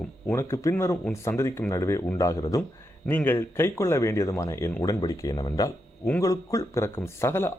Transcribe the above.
உனக்கு பின்வரும் உன் சந்ததிக்கும் நடுவே உண்டாகிறதும் நீங்கள் கைக்கொள்ள வேண்டியதுமான என் உடன்படிக்கை என்னவென்றால், உங்களுக்குள் பிறக்கும் சகல